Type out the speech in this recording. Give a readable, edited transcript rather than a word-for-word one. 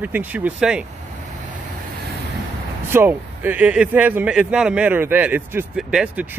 Everything she was saying. So it's not a matter of that. It's just that's the truth.